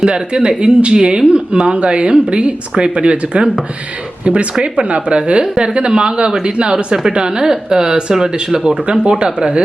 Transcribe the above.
இந்த இருக்குது இந்த இஞ்சியையும் மாங்காயையும் இப்படி ஸ்க்ரேப் பண்ணி வச்சுருக்கேன். இப்படி ஸ்க்ரேப் பண்ண பிறகு இந்த இருக்குது இந்த மாங்காய் வெட்டிட்டு நான் ஒரு செப்பரேட்டான சில்வர் டிஷ்ஷில் போட்டிருக்கேன். போட்ட பிறகு.